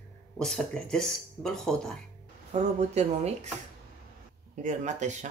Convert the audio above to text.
وصفه العدس بالخضر. في ال robot Thermomix ندير مطيشه.